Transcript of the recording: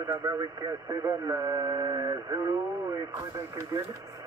America 7 Zulu, Quebec again.